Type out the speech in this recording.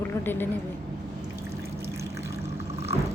ঢেলে নেবে।